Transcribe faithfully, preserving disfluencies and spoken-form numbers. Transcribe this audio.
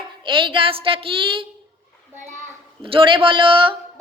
এই গাছটা কি? জোরে বলো।